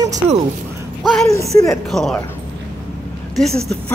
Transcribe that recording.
To. Why I didn't see that car? This is the